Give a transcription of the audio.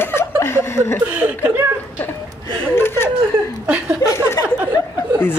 Come here. These